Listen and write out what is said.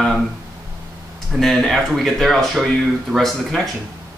And then after we get there, I'll show you the rest of the connection.